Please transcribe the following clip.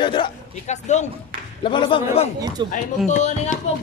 Ikas dong. Labang, labang, labang. YouTube. Ay mo to ani nga pog.